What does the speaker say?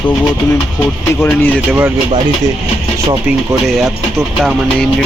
তবুও তুমি ভর্তি করে নিয়ে যেতে পারবে বাড়িতে শপিং করে, এতটা মানে ইন্ডিয়ান।